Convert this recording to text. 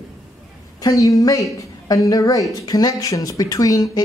Can you make and narrate connections between